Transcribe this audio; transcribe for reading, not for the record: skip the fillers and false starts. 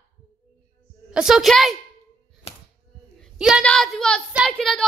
That's okay. You're not one second.